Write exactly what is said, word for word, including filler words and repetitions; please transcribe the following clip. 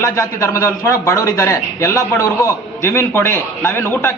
ಜಾತಿ ಧರ್ಮದಲ್ಲೂ ಕೂಡ ಬಡವರಿದ್ದಾರೆ. ಎಲ್ಲ ಬಡವ್ರಿಗೂ ಜಮೀನು ಕೊಡಿ. ನಾವೇನು ಊಟ.